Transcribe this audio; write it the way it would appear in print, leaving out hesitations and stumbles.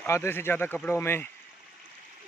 आधे से ज़्यादा कपड़ों में।